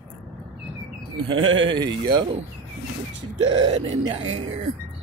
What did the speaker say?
Hey, yo, what you doing in there?